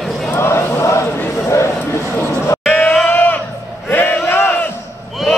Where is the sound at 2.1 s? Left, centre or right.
Left.